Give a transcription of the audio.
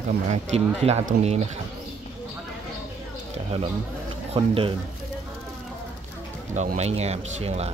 ก็มากินที่ร้านตรงนี้นะครับ จากถนนคนเดิน ดอกไม้งามเชียงราย